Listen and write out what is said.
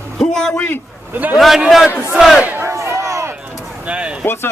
Who are we? The 99%! What's up?